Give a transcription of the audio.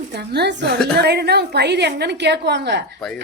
தங்க சொல்ல பயிறுனா உங்க பயிர் எங்கன்னு கேக்குவாங்க. பயிர்.